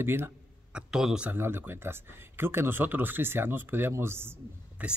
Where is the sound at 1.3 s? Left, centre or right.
Right.